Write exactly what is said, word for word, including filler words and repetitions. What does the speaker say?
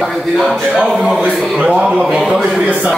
Ok, ovo bi moglo isto proći. Moglo bi, to bi prije.